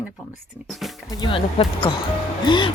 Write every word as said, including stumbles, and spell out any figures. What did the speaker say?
Pomysł z tymi cukierkami. Chodzimy do Pepco.